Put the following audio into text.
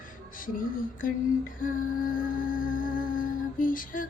ಶ್ರೀಕಂಠ. ವಿಷ.